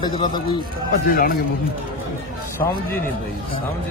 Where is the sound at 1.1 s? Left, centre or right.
Left.